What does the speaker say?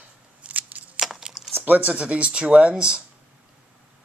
Splits it to these two ends.